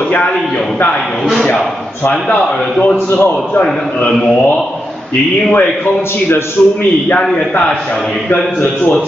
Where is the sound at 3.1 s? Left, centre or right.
Left.